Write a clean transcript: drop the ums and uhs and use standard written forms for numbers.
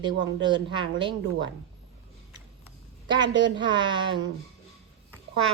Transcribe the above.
ดวงเดินทางเร่งด่วน การเดินทาง ความ